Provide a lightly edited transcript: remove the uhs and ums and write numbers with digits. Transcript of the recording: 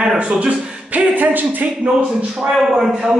So just pay attention, take notes, and try out what I'm telling